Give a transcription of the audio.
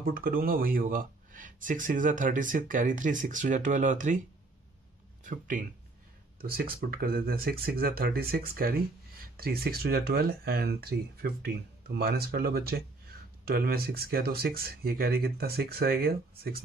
Put करूँगा वही होगा। 6 6 36, कैरी 3, 6 2 12 और 3 15, तो 6 पुट कर देते हैं। 6 6 36, कैरी 3, 6 2 12 एंड 3 15। तो माइनस कर लो बच्चे, 12 में 6 किया तो 6, ये कैरी कितना 6 आ गया, 6।